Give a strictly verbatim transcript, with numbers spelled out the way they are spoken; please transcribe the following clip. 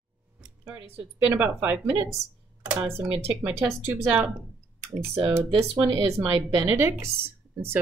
Alrighty, so it's been about five minutes. Uh, so I'm gonna take my test tubes out. And so this one is my Benedict's. And so